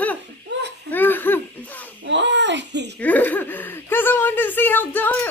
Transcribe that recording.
Why? Because I wanted to see how dumb it